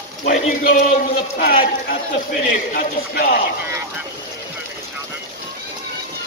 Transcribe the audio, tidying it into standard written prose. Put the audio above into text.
When you go over the pad at the finish, at the start.